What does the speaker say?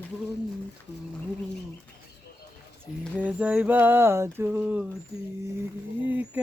বন্ধু ছেড়ে যাইবা যদি।